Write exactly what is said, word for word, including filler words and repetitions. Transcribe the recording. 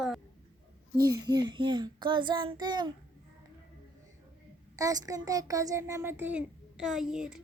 Kazandım. Aslında kazanamadın. Hayır.